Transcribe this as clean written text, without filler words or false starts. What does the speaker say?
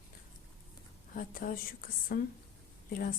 Hatta şu kısım biraz.